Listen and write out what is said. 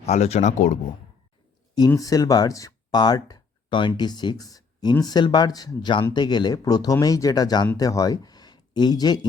আলোচনা করব। Inselberg part 26। Inselberg জানতে গেলে প্রথমেই যেটা জানতে হয়, এই যে